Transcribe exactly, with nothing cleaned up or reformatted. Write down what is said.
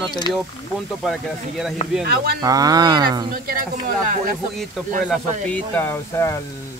No te dio punto para que la siguieras hirviendo. Agua no, ah. no era, sino que era como la, la, el juguito, pues, la, la sopita, o sea, el...